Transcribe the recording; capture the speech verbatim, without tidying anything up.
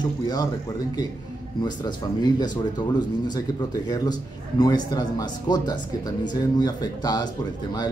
Cuidado, recuerden que nuestras familias, sobre todo los niños, hay que protegerlos, nuestras mascotas, que también se ven muy afectadas por el tema de